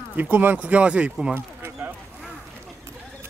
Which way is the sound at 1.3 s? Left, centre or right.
Right.